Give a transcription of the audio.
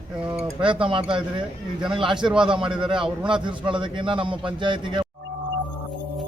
ಪ್ರಯತ್ನ ಮಾಡ್ತಾ ಇದ್ದೀರಿ. ಈ ಜನಗಳ ಆಶೀರ್ವಾದ ಮಾಡಿದ್ದಾರೆ. ಅವ್ರ ಋಣ ತೀರಿಸ್ಕೊಳ್ಳೋದಕ್ಕಿಂತ ನಮ್ಮ ಪಂಚಾಯತಿಗೆ.